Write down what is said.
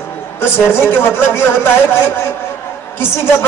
तो शेरनी के मतलब ये होता है कि किसी का।